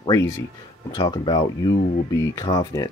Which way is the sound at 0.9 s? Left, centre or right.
Centre.